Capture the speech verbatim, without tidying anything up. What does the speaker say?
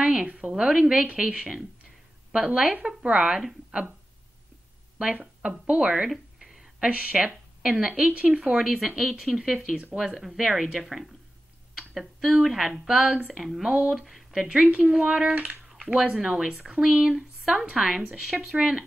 A floating vacation. But life abroad, a, life aboard a ship in the eighteen forties and eighteen fifties was very different. The food had bugs and mold. The drinking water wasn't always clean. Sometimes ships ran